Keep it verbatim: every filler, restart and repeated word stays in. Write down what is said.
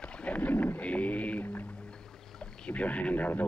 Hey, keep your hand out of the